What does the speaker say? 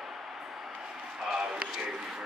Which gave me